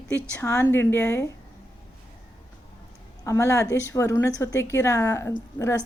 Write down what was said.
किती छान दिंडी आहे. आम्हाला आदेश वरूनच होते की.